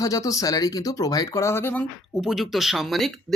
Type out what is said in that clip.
যথাযথ স্যালারি কিন্তু প্রোভাইড করা হবে এবং উপযুক্ত সাম্মানিক।